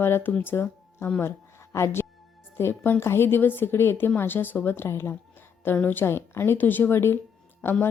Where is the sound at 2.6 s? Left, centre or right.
Left.